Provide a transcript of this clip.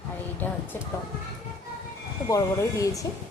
আর এইটা হচ্ছে টপ, তো বড় বড়ই দিয়েছে।